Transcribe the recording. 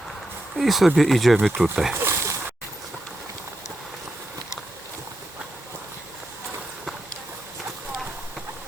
I sobie idziemy tutaj.